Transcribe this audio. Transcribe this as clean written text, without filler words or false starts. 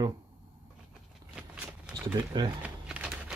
Just a bit there.